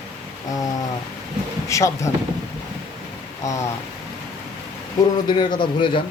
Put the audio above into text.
সাবধান, পুরোনো দিনের কথা ভুলে যান।